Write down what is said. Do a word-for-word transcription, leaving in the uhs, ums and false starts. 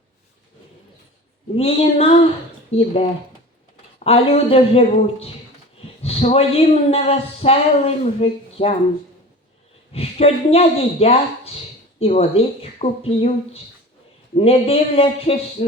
Війна іде, а люди живуть своїм невеселим життям. Щодня їдять і водичку п'ють, не дивлячись.